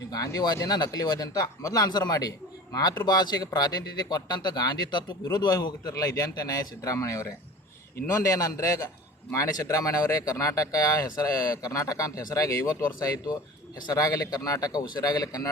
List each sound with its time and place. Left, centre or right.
0.3 s speech: left
5.8 s speech: left